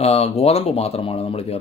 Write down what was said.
ഗോതമ്പ് മാത്രമാണ് നമ്മൾ ചേർത്ത്.